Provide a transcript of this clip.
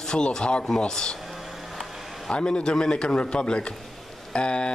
Full of hawkmoths. I'm in the Dominican Republic.